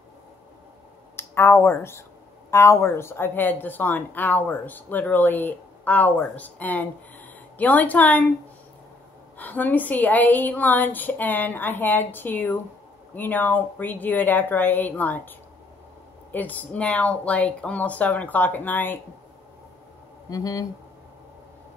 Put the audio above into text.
Hours. Hours. I've had this on. Hours. Literally hours. And the only time, let me see, I ate lunch and I had to, you know, redo it after I ate lunch. It's now like almost 7 o'clock at night.